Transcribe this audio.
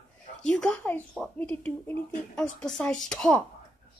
You guys want me to do anything else besides talk?